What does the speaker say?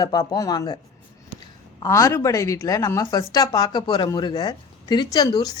பார்ப்போம் வாங்க. ஆறுபடை வீட்டில் நம்ம ஃபர்ஸ்ட்டாக பார்க்க போகிற முருகர் திருச்செந்தூர்